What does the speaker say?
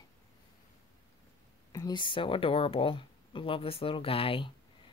He's so adorable. I love this little guy.